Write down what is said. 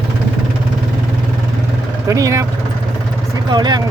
ตัวนี้นะครับ19แรง